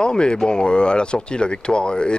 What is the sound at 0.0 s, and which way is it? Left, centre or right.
Speech, left.